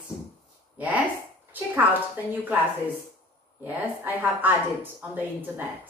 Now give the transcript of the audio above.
Yes, check out the new classes. Yes, I have added on the internet.